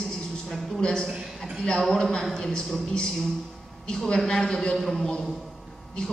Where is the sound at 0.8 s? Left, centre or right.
Centre.